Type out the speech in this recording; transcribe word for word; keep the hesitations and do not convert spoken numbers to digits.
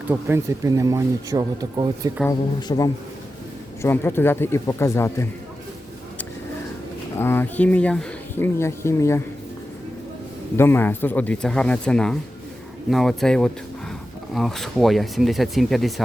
То, в принципі, нема нічого такого цікавого, що вам, що вам просто взяти і показати. А, хімія, хімія, хімія. Доместос. От дивіться, гарна ціна на оцей от а, хвоя сімдесят сім п'ятдесят.